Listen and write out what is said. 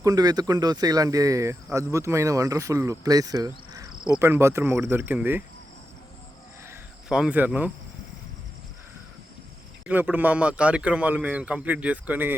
వెతుక్కుంటూ వస్తే ఇలాంటి అద్భుతమైన wonderful place open bathroom ఒకటి దొరికింది. స్వామి శరణం. ఇప్పుడు మా కార్యక్రమాలు మేము కంప్లీట్ చేసుకొని.